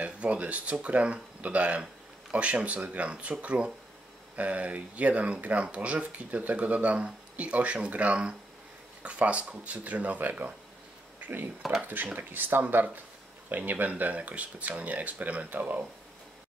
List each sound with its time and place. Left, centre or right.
0.0 s speech: right
11.6 s speech: centre
12.1 s speech: right
12.6 s speech: right